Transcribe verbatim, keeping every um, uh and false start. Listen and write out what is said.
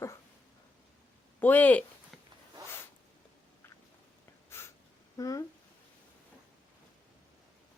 뭐해? 응?